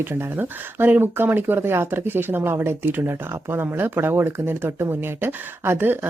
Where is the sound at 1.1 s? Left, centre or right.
Right.